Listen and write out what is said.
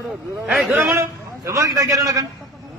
దూరం ఉండు. ఎవరికి దగ్గర ఉండకండి.